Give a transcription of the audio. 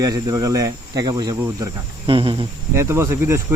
বিয়া শাদী গেলে টাকা পয়সা বহুত দরকার। হুম হুম হুম। এত বছর বিদেশ।